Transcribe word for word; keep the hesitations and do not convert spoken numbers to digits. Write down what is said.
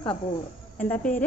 കപൂർ. എന്താ പേര്?